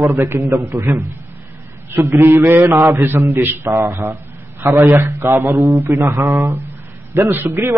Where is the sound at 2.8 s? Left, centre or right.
Right.